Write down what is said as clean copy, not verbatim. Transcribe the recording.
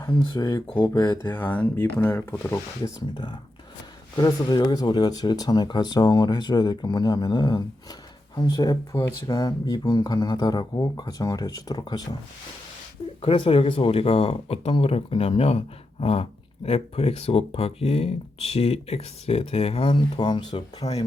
함수의 곱에 대한 미분을 보도록 하겠습니다. 그래서 여기서 우리가 제일 처음에 가정을 해줘야 될 게 뭐냐면은 함수 f와 g가 미분 가능하다라고 가정을 해주도록 하죠. 그래서 여기서 우리가 어떤 걸 할 거냐면 fx 곱하기 gx에 대한 도함수 prime.